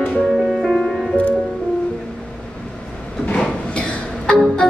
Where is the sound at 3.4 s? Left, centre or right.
Left.